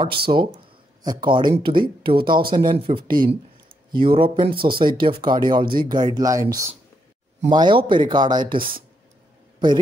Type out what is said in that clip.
So, according to the 2015 European Society of Cardiology guidelines. Myopericarditis.